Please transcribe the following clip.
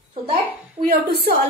So that we have to solve.